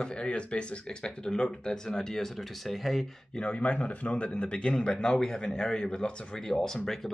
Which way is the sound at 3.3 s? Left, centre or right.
Left.